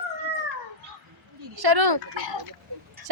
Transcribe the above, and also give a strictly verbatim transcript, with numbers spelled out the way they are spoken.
Sharu.